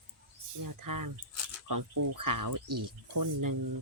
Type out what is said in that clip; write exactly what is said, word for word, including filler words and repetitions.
แนวทางของปูขาวอีกคนหนึ่ง